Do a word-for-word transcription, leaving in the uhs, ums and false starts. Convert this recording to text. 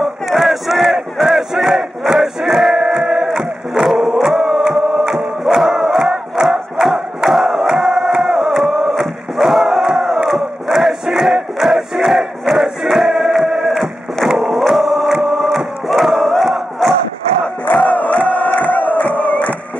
S G S G S G.